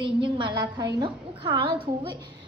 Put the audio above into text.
Nhưng mà là thấy nó cũng khá là thú vị.